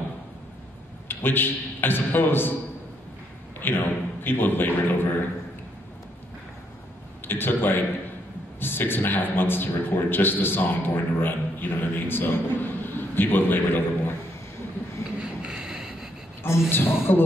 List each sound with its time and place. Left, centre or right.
1.0 s a man's voice: left
3.6 s a man's voice: left
7.2 s a man's voice: left
15.1 s a sound: centre
16.4 s a man's voice: left